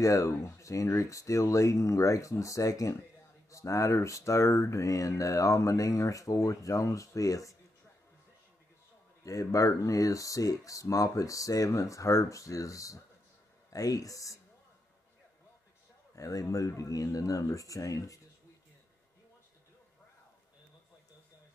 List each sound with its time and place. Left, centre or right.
0.0 s speech: left
9.2 s speech: left
16.2 s speech: left